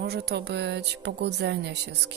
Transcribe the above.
Może to być pogodzenie się z